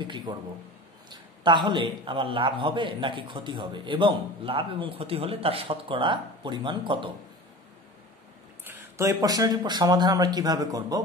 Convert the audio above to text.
বিক্রি করব, তাহলে আমার লাভ হবে নাকি ক্ষতি হবে, এবং লাভ এবং ক্ষতি হলে তার শতকরা পরিমাণ কত? তো এই প্রশ্নটির সমাধান আমরা কিভাবে করব?